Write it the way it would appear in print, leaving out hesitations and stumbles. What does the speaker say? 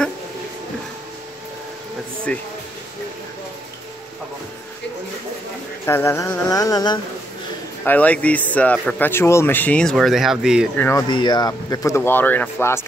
Let's see. La la la la la la la. I like these perpetual machines where they have the, you know, they put the water in a flask.